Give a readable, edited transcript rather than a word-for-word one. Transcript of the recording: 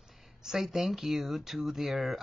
Say thank you to their